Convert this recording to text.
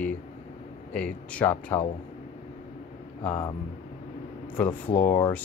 A shop towel for the floor.